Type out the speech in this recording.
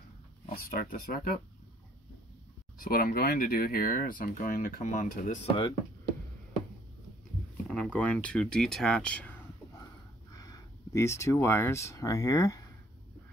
I'll start this back up. So what I'm going to do here is I'm going to come onto this side and I'm going to detach these two wires right here.